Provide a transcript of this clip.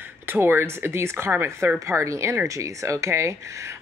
towards these karmic third party energies, okay?